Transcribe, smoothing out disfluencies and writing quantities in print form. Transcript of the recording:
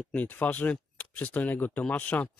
Twarzy, przystojnego Tomasza.